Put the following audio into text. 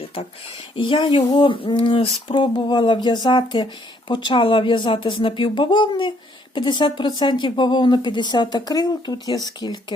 Так. І я його спробувала в'язати, почала в'язати з напівбавовни, 50% бавовна, 50% акрил. Тут є скільки?